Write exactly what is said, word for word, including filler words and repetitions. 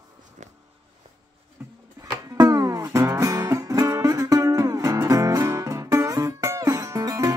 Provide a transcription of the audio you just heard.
(no speech)